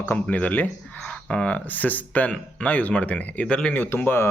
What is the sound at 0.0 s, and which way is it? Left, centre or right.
Speech, left.